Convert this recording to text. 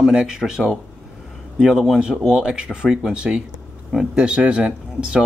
I'm an extra, so the other one's all extra frequency, but this isn't. So.